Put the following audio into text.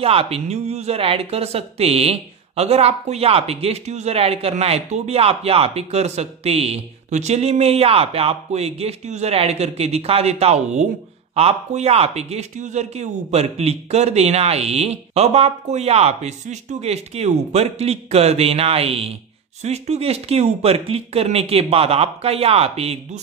यहाँ पे new user add कर सकते हैं। अगर आपको यहाँ पे guest user add करना है तो भी आप यहाँ पे कर सकते हैं। तो चलिए मैं यहाँ पे आपको एक guest user add करके दिखा देता हूँ। आपको यहाँ पे गेस्ट यूजर के ऊपर क्लिक कर देना है। अब आपको यहाँ पे switch to guest के ऊपर क्लिक कर देना है। Switch to guest के ऊपर क्लिक करने के बाद आपका यहाँ पे एक दूसरा